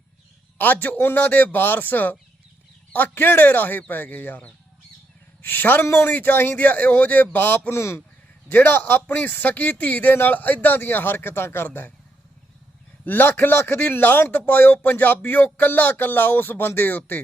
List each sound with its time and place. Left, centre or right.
0.6 s a man's voice: left
7.7 s speech: left
8.4 s a man's voice: left
13.1 s a man's voice: left